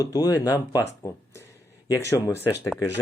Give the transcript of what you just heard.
Готує нам пастку. Якщо ми все ж таки.